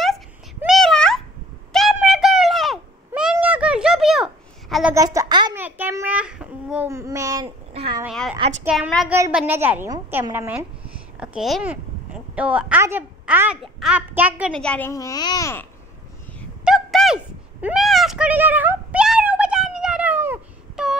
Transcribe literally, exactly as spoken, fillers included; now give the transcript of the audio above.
मेरा camera girl है, man या गर्ल जो भी हो। हेलो गाइस, तो आज मैं कैमरा वो मैं हाँ मैं आज कैमरा गर्ल बनने जा रही हूँ, camera man. Okay, तो आज आज आप क्या करने जा रहे हैं? तो गाइस मैं आज करने जा रहा हूँ, पियानो बजाने जा रहा हूँ। तो।